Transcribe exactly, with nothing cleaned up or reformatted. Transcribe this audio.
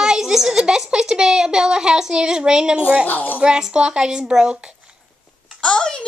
Guys, this is the best place to build a house near this random gra grass block I just broke. Oh, you